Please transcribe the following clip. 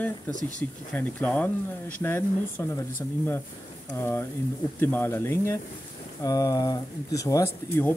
Dass ich sie keine Klauen schneiden muss, sondern weil die sind immer in optimaler Länge. Und das heißt, ich habe